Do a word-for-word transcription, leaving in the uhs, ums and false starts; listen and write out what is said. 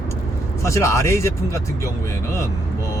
사실 RA 제품 같은 경우에는 뭐.